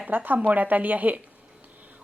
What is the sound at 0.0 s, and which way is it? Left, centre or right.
Speech, right.